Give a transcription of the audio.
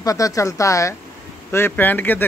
पता चलता है। तो ये पहन के।